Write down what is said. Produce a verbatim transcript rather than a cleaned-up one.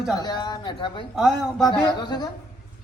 અલ્યા મેઠાભાઈ. હા ભાભી. હાજો છે કે?